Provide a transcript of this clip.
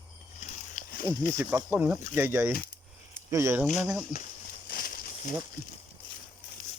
โอ้20 กว่าต้นครับ ใหญ่ๆ ใหญ่ๆทั้งนั้นนะครับ นี่ครับ